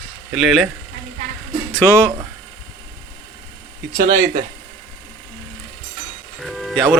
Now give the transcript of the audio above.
ಎಲ್ಲಿ ಹೇಳಿ? ಥೂ, ಇದು ಚೆನ್ನಾಗೈತೆ. ಯಾವ?